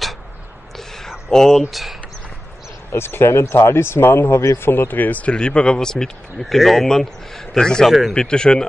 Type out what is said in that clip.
Und als kleinen Talisman habe ich von der Trieste Libera was mitgenommen. Hey, das ist bitteschön.